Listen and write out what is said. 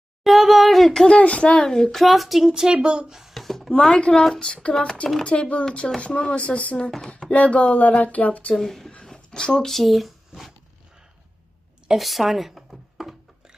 Merhaba arkadaşlar. Crafting Table, Minecraft Crafting Table çalışma masasını Lego olarak yaptım. Çok iyi. Efsane.